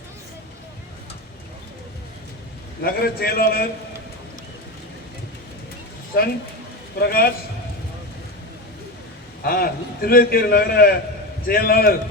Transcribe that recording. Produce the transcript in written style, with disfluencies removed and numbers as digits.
நகர செயலாளர் சன் பிரகாஷ், திருவேற்கேரி நகர செயலாளர்.